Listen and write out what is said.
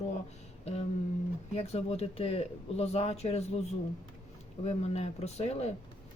Про як заводити лоза через лозу. Ви мене просили.